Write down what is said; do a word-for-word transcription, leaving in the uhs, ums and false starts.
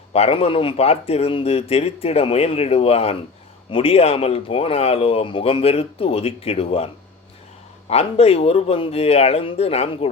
பரமனும் பார்த்திருந்து தெரித்திட முயன்றிடுவான். முடியாமல் போனாலோ முகம் வெறுத்து ஒதுக்கிடுவான். அன்பை ஒரு பங்கு அளந்து நாம்.